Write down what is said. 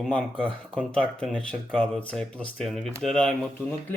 Мамка контакти не черкали оцеї пластини. Віддираємо ту наклейку.